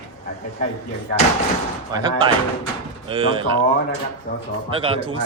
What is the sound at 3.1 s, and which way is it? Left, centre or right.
Speech, centre.